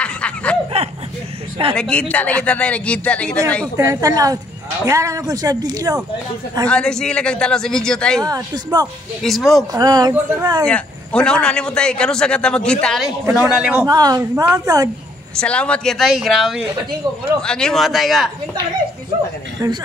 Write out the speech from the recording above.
Nagkita na kita, tay, nagkita na kita, tay. Tanaw. Yara ko sa video. Ah, nagsige lang kag tanaw sa video, tay. Ah, Facebook. Facebook. Ah, Yeah. Una-una nimo, tay, kanusa ka ta magkita ni? Una-una nimo. Mao, mao gyud. Salamat kay tay, grabe. Ang imo, tay ka.